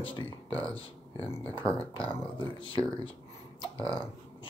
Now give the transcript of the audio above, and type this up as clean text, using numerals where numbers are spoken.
Does in the current time of the series.